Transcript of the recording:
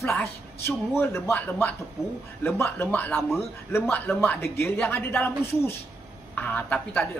Flush semua lemak-lemak tepu, lemak-lemak lama, lemak-lemak degil yang ada dalam usus. Ah, tapi tak ada.